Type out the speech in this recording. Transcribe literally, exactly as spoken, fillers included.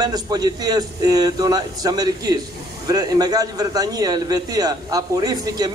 Ηνωμένες Πολιτείες ε, της Αμερικής, η Μεγάλη Βρετανία, Ελβετία, απορρίφθηκε.